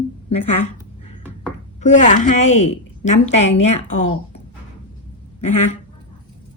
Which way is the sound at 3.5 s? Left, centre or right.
Left.